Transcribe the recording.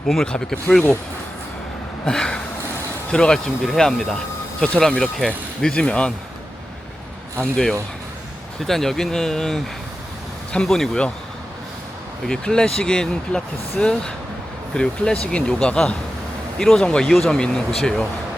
몸을 가볍게 풀고 들어갈 준비를 해야 합니다. 저처럼 이렇게 늦으면 안 돼요. 일단 여기는 3분이고요. 여기 클래식인 필라테스 그리고 클래식인 요가가 1호점과 2호점이 있는 곳이에요.